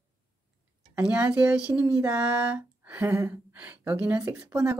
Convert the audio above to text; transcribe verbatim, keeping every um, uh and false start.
안녕하세요, 신입니다. 여기는 색소폰 학원.